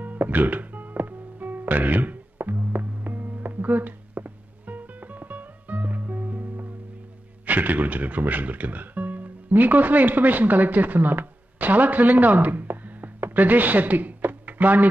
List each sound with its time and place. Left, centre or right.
0.0 s music: right
7.4 s speech: right